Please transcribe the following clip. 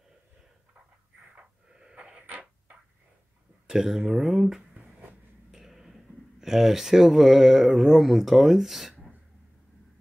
Turn them around. Silver Roman coins.